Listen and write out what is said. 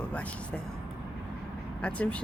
마시세요. 아침.